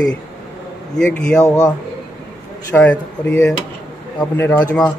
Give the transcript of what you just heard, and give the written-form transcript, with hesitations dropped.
ये घिया होगा शायद, और ये अपने राजमा।